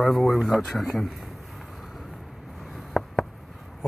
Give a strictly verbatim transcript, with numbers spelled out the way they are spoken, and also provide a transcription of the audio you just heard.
Drive away without checking.